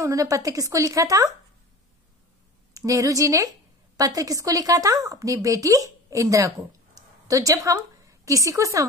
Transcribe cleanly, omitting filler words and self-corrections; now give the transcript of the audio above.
उन्होंने पत्र किसको लिखा था? नेहरू जी ने पत्र किसको लिखा था? अपनी बेटी इंदिरा को। तो जब हम किसी को